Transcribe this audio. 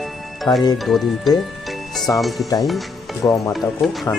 हर एक दो दिन पे शाम की टाइम गौ माता को खाना।